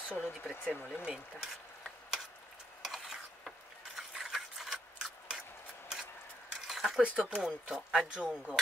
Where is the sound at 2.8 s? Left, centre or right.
Centre.